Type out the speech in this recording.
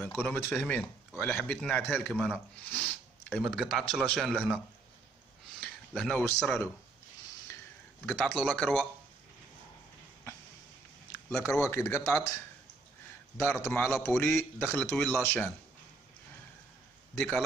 نكونوا متفاهمين. وعلى حبيت نعتها لكم أنا، اي ما تقطعتش la chaîne لهنا. لهنا واش صرالو؟ تقطعت له la courroie. La courroie كي تقطعت دارت مع la poulie، دخلت وين la chaîne.